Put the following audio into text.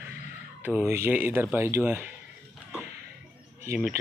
तो ये इधर भाई जो है ये मीटर।